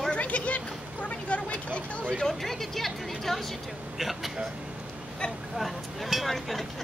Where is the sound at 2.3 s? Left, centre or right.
Centre.